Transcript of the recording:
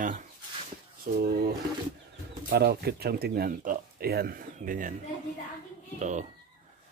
So, para cute siyang tignan to. Ayan, ganyan. To.